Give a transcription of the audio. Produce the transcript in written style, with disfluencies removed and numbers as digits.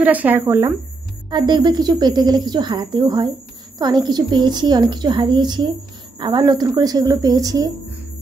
Share করলাম। আর দেখবে কিছু পেতে গেলে কিছু হারাতেও হয়। তো অনেক কিছু পেয়েছি, অনেক কিছু হারিয়েছি, আবার নতুন করে সেগুলো পেয়েছি।